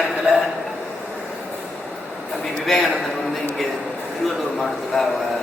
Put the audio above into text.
நேரத்தில் தம்பி விவேகானந்தன் வந்து இங்கே திருவள்ளூர் மாவட்டத்தில்.